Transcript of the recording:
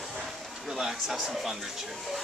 Relax, have some fun, Richard.